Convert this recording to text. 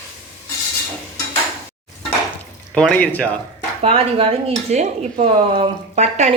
இப்போ வணங்கிருச்சா? பாதி வதங்கிடுச்சு. இப்போது பட்டாணி.